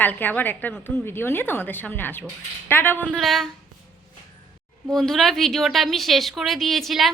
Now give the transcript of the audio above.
কালকে আবার একটা নতুন ভিডিও নিয়ে তোমাদের সামনে আসবো। টাটা বন্ধুরা। বন্ধুরা, ভিডিওটা আমি শেষ করে দিয়েছিলাম।